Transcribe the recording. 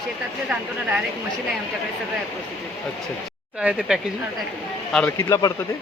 शेतातलेच आणतो ना direct, machine आहे आमच्याकडे, सगळं आहे प्रोसिजर. अच्छा, आहे ते पॅकेजिंग. अर्धा किलो. अर्धा कितला पडतं ते?